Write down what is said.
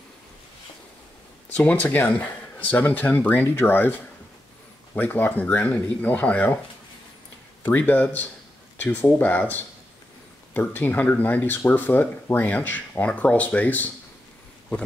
So once again, 710 Brandy Drive, Lake Lakengren in Eaton, Ohio. 3 beds, 2 full baths, 1,390 square foot ranch on a crawl space with